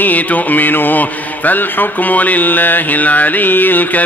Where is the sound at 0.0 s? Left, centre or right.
Left.